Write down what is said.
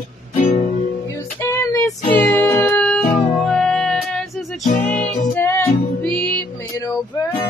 Used in these few words is a change that can be made over.